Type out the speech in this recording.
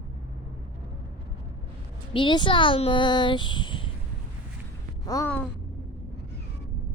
Birisi almış. Aa.